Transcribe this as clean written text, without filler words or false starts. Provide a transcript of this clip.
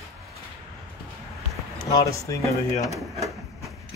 Hardest thing over here.